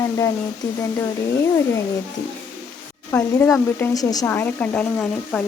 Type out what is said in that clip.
എന്റെ അനിയത്തി, ഇതെന്റെ ഒരേ ഒരു അനിയത്തി. പല്ലിന് കമ്പിട്ടതിന് ശേഷം ആരെ കണ്ടാലും ഞാൻ പല്ല്.